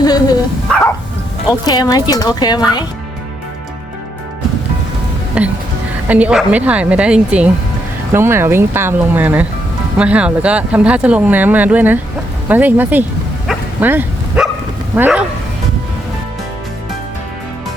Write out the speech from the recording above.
โอเคไหมกินโอเคไหม อันนี้อดไม่ถ่ายไม่ได้จริงๆ น้องหมาวิ่งตามลงมานะ มาเห่าแล้วก็ทำท่าจะลงน้ำมาด้วยนะ มาสิ มาสิ มา มาเร็ว